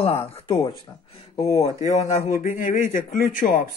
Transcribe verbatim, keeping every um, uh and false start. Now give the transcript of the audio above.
Точно. Вот, и он на глубине, видите, ключом.